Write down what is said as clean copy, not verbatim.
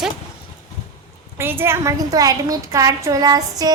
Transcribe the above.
এই যে আমার কিন্তু অ্যাডমিট কার্ড চলে আসছে।